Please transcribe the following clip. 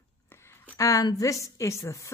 And this is the